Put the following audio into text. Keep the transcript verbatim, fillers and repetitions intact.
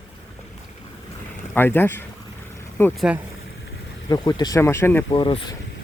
А йдеш? Ну це, рахуйте, ще машини пороз.